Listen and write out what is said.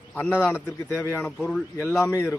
அன்னதானத்திற்கு தேவையான பொருள் எல்லாமே இருக்கும்.